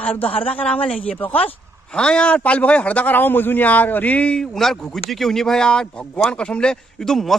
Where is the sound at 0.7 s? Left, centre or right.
Left.